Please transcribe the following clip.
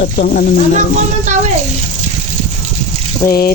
At pang ano na meron. Mama, ko ng tawel. Wait.